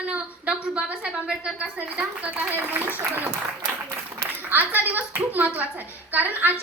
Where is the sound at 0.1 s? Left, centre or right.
Centre.